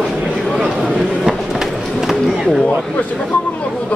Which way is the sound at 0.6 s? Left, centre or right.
Centre.